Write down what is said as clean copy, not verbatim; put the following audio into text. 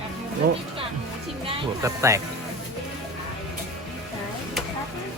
โอ้ หัวกระแตก